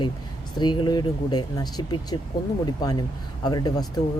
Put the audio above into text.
സ്ത്രീകളോടും കൂടെ നശിപ്പിച്ച് കൊന്നുമുടിപ്പാനും അവരുടെ.